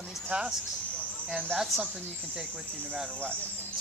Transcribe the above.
These tasks, and that's something you can take with you no matter what.